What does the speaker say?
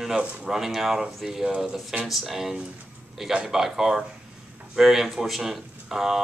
Ended up running out of the fence and it got hit by a car. Very unfortunate.